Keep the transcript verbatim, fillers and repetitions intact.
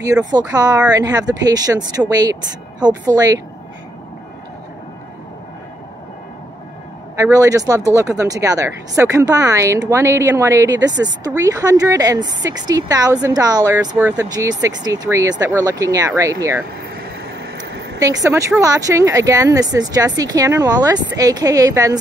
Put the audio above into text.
Beautiful car and have the patience to wait, hopefully. I really just love the look of them together. So combined, one eighty and one eighty, this is three hundred sixty thousand dollars worth of G sixty-threes that we're looking at right here. Thanks so much for watching. Again, this is Jessie Cannon Wallace, A K A Benz.